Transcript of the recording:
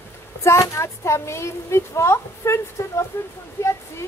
Zahnarzttermin Mittwoch, 15:45 Uhr.